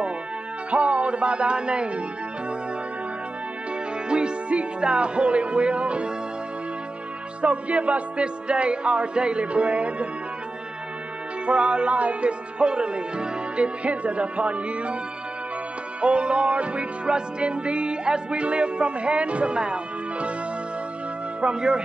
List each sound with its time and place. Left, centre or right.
0.7 s music: right
4.1 s music: right
7.4 s music: right
11.4 s speech: right
16.0 s music: right
21.4 s music: right